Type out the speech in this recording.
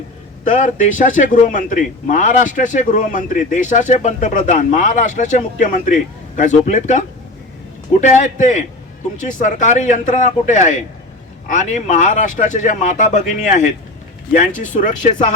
तर देशाचे गृहमंत्री, महाराष्ट्राचे गृहमंत्री, देशाचे पंतप्रधान, महाराष्ट्राचे मुख्यमंत्री काय झोपलेत का? कुठे आहेत ते? तुमची सरकारी यंत्रणा कुठे आहे? आणि महाराष्ट्राच्या ज्या माता भगिनी आहेत यांची सुरक्षेचा.